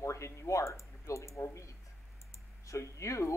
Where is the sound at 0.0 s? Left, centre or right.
Left.